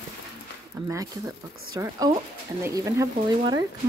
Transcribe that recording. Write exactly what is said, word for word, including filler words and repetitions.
Immaculate Bookstore. Oh, and they even have holy water. Come